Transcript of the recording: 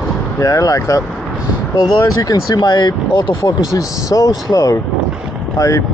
Yeah, I like that. Although, as you can see, my autofocus is so slow. I